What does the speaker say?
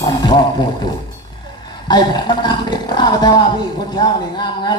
มันพ่อพูดถูก ไอ้แผนมันงามดีมาก แต่ว่าพี่ขุนช้างนี่งามงั้น